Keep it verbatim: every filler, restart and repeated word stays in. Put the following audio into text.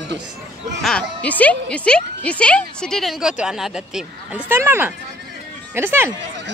This. Ah, you see? You see? You see? She didn't go to another team. Understand, Mama? Understand?